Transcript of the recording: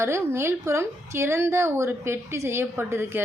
மேல்புறம் திறந்த ஒரு பெட்டி செய்யப்பட்டிருக்கிறது.